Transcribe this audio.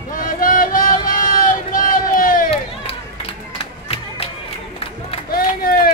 Vai, vai, vai, vai, bravi! Bene!